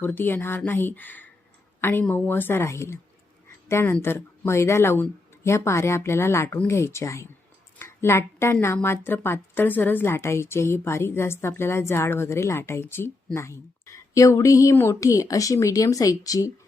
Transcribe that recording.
पुरती येणार नाही आणि मऊ असा राहील. त्यानंतर मैदा लावून ह्या पाऱ्या आपल्याला लाटून घ्यायच्या आहे. लाटताना मात्र पातळसरच लाटायची ही पारी, जास्त आपल्याला जाड वगैरे लाटायची नाही. एवढी ही मोठी अशी मीडियम साईजची.